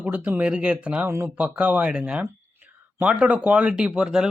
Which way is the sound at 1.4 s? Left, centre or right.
Right.